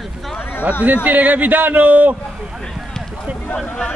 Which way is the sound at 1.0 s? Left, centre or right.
Right.